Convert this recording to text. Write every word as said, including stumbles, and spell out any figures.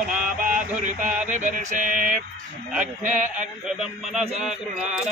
నావాధురితాదివర్షే అగ్నే అఘృతం మనసా గృణాన.